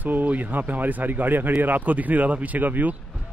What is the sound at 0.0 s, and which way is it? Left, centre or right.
Speech, right.